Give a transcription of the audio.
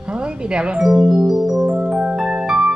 Hơi bị đẹp luôn.